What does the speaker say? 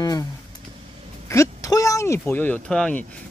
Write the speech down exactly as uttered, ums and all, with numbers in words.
그 토양이 보여요. 토양이.